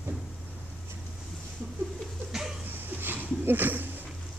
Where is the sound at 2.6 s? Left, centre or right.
Right.